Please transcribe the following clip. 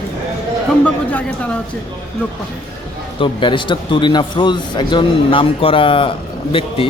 সম্ভাব্য জায়গায় তারা হচ্ছে লোক পাঠায়। তো ব্যারিস্টার তুরিন আফরোজ একজন নামকরা ব্যক্তি।